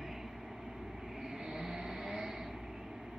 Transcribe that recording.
(no speech)